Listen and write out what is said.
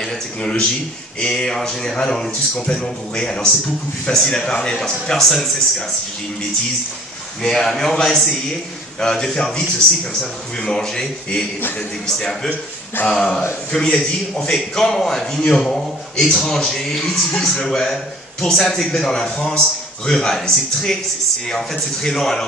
La technologie, et en général on est tous complètement bourrés, alors c'est beaucoup plus facile à parler parce que personne ne sait si je dis une bêtise, mais on va essayer de faire vite aussi, comme ça vous pouvez manger et peut-être déguster un peu. Comme il a dit, on fait comment un vigneron étranger utilise le web pour s'intégrer dans la France rurale. Et en fait c'est très long, alors.